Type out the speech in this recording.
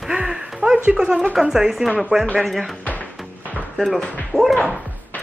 Ay, chicos, ando cansadísima, me pueden ver ya. Se los juro.